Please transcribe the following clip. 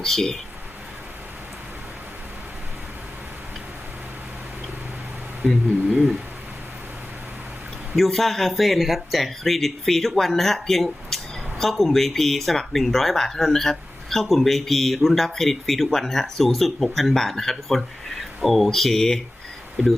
เค อือหือ ยูฟ่าคาเฟ่นะครับ แจกเครดิตฟรีทุกวันนะฮะ เพียง เข้ากลุ่ม VIP สมัคร 100 บาทเท่านั้นนะครับ เข้ากลุ่ม VIP รุ่นรับเครดิตฟรีทุกวันนะฮะ สูงสุด 6,000 บาทนะครับทุกคน โอเค ไปดู